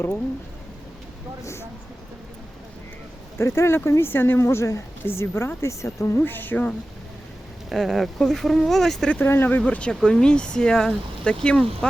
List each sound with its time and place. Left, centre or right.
3.3 s speech: left
6.1 s speech: left
7.7 s speech: centre
9.0 s speech: left; by 11.9 s centre